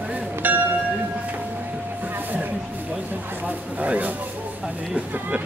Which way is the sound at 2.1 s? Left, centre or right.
Right.